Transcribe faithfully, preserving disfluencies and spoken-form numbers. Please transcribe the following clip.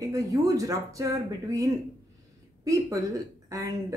A huge rupture between people and.